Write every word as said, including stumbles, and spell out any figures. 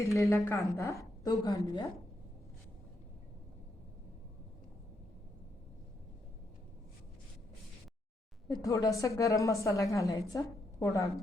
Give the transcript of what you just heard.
चिरलेला कांदा तो घालूया. थोडासा गरम मसाला घालायचा, थोडा.